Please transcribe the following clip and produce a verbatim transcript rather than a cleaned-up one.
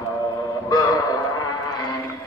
قلوبهم.